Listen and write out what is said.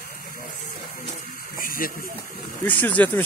370 миң. 370.